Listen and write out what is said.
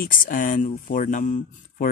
And for